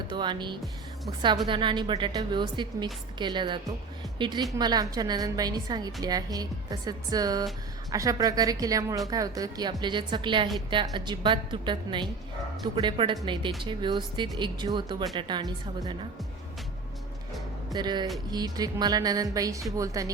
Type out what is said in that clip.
जातो आणि मग साबुदाणा आणि बटाटा व्यवस्थित मिक्स केला जातो. ही ट्रिक मला आमच्या ननंदबाईंनी सांगितली आहे. तसंच अशा प्रकारे केल्यामुळं काय होतं की आपल्या ज्या चकल्या आहेत त्या अजिबात तुटत नाही, तुकडे पडत नाही त्याचे, व्यवस्थित एकजीव होतो बटाटा आणि साबुदाणा. तर ही ट्रिक मला ननंदबाईशी बोलताना.